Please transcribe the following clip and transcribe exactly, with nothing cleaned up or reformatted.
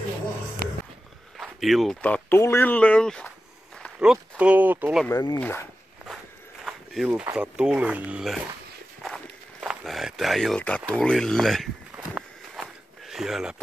Ilta tulille. Ruttu, tule mennä. Ilta tulille. Lähetään ilta tulille. Siellä.